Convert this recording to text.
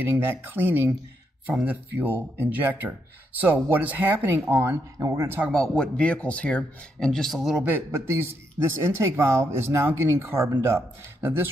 Getting that cleaning from the fuel injector. So what is happening on, and we're going to talk about what vehicles here in just a little bit, but this intake valve is now getting carboned up. Now this